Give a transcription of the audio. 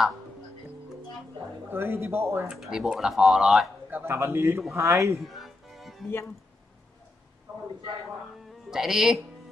Tôi đi bộ rồi. Đi bộ là phò rồi. Cavani cũng hay. Biên. Chạy đi.